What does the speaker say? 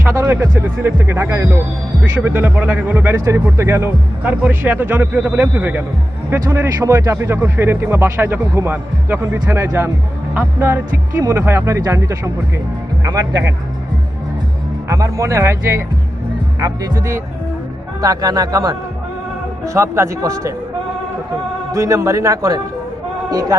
সাধারণ একটা ছেলে সিলেট থেকে ঢাকা এলো, বিশ্ববিদ্যালয়ে পড়ালেখা করলো, ব্যারিস্টারি পড়তে গেল, তারপরে সে এত জনপ্রিয়তা বলে এমপি হয়ে গেল। পেছনের এই সময়টা আপনি যখন ফেরেন কিংবা বাসায় যখন ঘুমান, যখন বিছানায় যান, আপনার ঠিক কি মনে হয় আপনার এই জার্নিটা সম্পর্কে? আমার দেখেন, আমার মনে হয় যে আপনি যদি টাকা না কামান, সব কাজই কষ্টের, দুই নম্বরই না করেন এই কাজ।